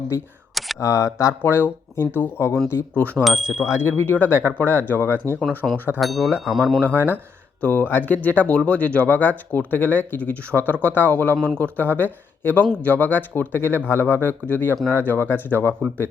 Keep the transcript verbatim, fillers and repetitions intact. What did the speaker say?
অবধি, তারপরেও কিন্তু অগন্তি প্রশ্ন আসছে। তো আজকের ভিডিওটা দেখার পরে আর জবা গাছ নিয়ে কোনো সমস্যা থাকবে বলে আমার মনে হয় না। তো আজকের যেটা বলবো যে জবা গাছ করতে গেলে কিছু কিছু সতর্কতা অবলম্বন করতে হবে এবং জবা গাছ করতে গেলে ভালোভাবে যদি আপনারা জবা গাছে জবা ফুল পেতে।